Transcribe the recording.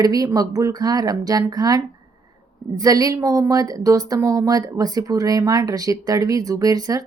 Tadvi, Maqbool Khan, Ramzan Khan, Jaleel Mohammed, Dost Mohammed, Wasifur Rahman, Rashid Tadvi, Zubair sir.